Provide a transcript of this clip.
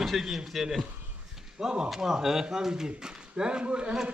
Çekeyim seni. Baba bak tabii ki. Benim bu emek.